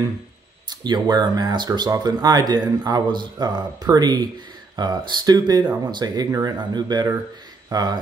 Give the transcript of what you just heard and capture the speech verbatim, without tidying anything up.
You wear a mask or something. I didn't. I was uh, pretty uh, stupid. I wouldn't say ignorant. I knew better. Uh,